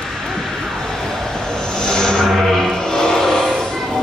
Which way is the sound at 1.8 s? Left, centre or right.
Centre.